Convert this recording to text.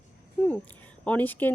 হুম, অনিশকে।